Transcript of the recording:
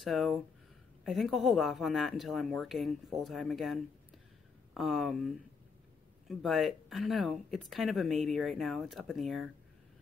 So I think I'll hold off on that until I'm working full-time again. But I don't know. It's kind of a maybe right now. It's up in the air.